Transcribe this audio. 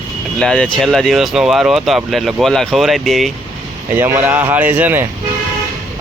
એટલે આજે છેલ્લા દિવસનો વારો હતો આપણે, એટલે ગોલા ખવડાવી દેવી. હજી અમારે આ હાળી છે ને.